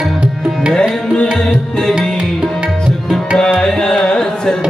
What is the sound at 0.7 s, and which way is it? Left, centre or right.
Tabla, left.